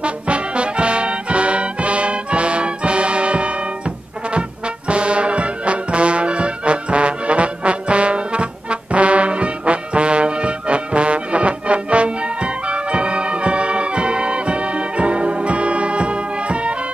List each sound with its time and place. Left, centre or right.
0.0 s music: right
4.3 s brass instrument: right